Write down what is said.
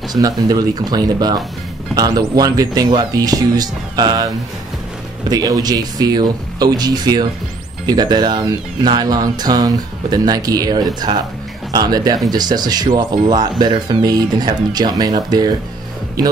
So nothing to really complain about. The one good thing about these shoes, the OG feel, you got that nylon tongue with the Nike Air at the top. That definitely just sets the shoe off a lot better for me than having the Jumpman up there.